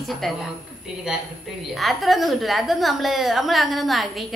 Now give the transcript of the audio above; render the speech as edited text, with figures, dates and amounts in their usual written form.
കിട്ടില്ല, അത്രയൊന്നും കിട്ടൂല. അതൊന്നും നമ്മൾ അങ്ങനെയൊന്നും ആഗ്രഹിക്കണ്ട.